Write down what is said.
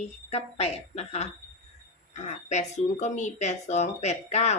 กับ 8 นะคะ 80 ก็มี 82 89